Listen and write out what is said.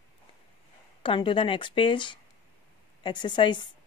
Come to the next page. Exercise.